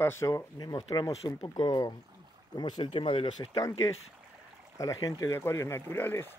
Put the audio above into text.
Paso, le mostramos un poco cómo es el tema de los estanques a la gente de Acuarios Naturales.